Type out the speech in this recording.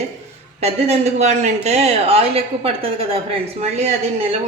పెద్దది ఎందుకు వాడినంటే ఆయిల్ ఎక్కువ పడుతుంది కదా ఫ్రెండ్స్, మళ్ళీ అది నిలవ.